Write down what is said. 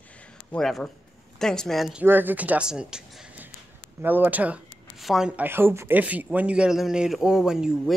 Whatever. Thanks, man. You're a good contestant. Meloetta, fine. I hope when you get eliminated or when you win.